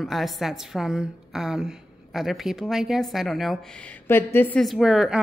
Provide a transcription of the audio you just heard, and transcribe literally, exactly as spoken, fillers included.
Us, that's from um, other people, I guess. I don't know. But this is where